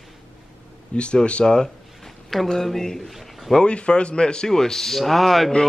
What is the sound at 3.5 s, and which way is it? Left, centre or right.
A man's voice, left.